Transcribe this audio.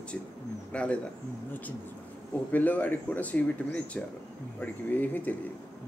వచ్చింది, రాలేదా? వచ్చింది. ఒక పిల్లవాడికి కూడా సి విటమిన్ ఇచ్చారు, వాడికి ఏమీ తెలియదు.